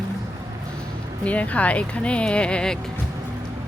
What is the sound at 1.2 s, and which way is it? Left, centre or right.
Speech, centre.